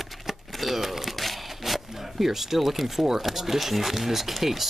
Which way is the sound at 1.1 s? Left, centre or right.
Centre.